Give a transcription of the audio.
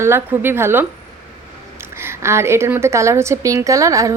খুবই ভালো। আর এটার মধ্যে কালার হচ্ছে পিঙ্ক কালার আর।